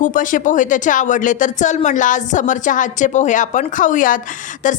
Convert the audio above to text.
खूप असे पोहे त्याचे आवडले. तर चल म्हणलं, आज समरच्या हातचे पोहे आपण खाऊयात. तर.